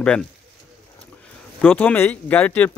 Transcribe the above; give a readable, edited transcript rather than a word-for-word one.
প্রথমেই গাড়িটির।